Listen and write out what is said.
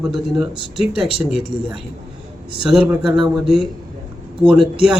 पद्धतीनं strict action घेतलेली आहे. सदर प्रकरणामध्ये कोणत्याही